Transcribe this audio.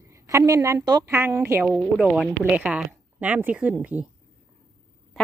คันแม่นอันตกทางแถวอุดรพู้นเลยค่ะ น้ำสิขึ้นพี้